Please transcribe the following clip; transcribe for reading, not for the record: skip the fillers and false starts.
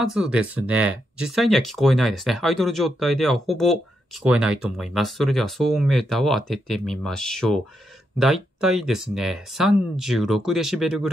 まずですね、実際には聞こえないですね。アイドル状態ではほぼ聞こえないと思います。それでは騒音メーターを当ててみましょう。だいたいですね、36デシベルぐらい。